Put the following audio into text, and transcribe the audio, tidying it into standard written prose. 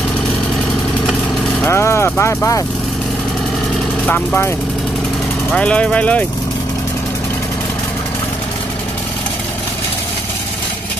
เออ ไป ไป ต่ำไป ไปเลย ไปเลย